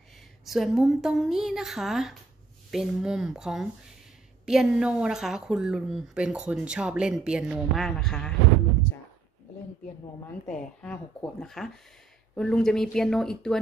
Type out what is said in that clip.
ส่วนมุมตรงนี้นะคะ เป็นมุมของ เปียโนนะคะ คุณลุงเป็นคนชอบเล่นเปียโนมากนะคะคุณลุงจะ เล่นเปียโนมาตั้งแต่5-6 ขวบนะคะ คุณลุงจะมีเปียโนอีกตัว